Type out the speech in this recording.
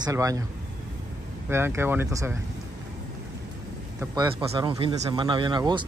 Es el baño. Vean qué bonito se ve. Te puedes pasar un fin de semana bien a gusto.